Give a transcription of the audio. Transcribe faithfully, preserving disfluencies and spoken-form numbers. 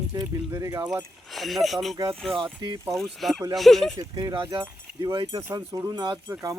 आमचे भिलदरी गावात कन्नड तालुक्यात अति पाऊस दाखवल्यामुळे शेतकरी राजा दिवाळीचा सण सोडून आज कामा.